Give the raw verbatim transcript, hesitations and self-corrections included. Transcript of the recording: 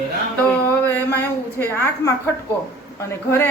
તો હવે એમાં એવું છે, આંખમાં ખટકો અને ઘરે.